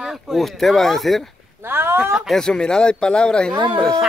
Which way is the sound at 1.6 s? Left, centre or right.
Right.